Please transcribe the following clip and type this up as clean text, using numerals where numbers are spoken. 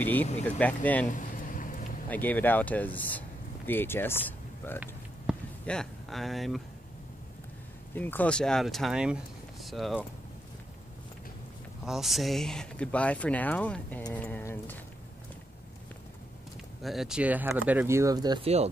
Because back then I gave it out as VHS, but yeah, I'm getting close to out of time, so I'll say goodbye for now and let you have a better view of the field.